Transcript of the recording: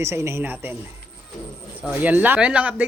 Sa inahin natin. So, yan lang. So, yan lang update.